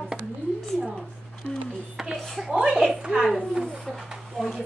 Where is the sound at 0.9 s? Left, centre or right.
Centre.